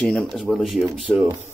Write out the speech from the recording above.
Seen them as well as you, so.